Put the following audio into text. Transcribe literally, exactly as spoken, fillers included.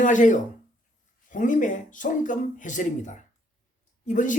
안녕하세요. 홍림의 손금 해설입니다. 이번